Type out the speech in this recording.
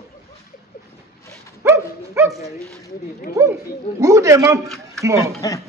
Who dey mama?